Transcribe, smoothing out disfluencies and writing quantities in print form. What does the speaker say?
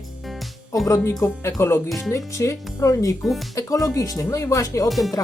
ogrodników ekologicznych czy rolników ekologicznych. No i właśnie o tym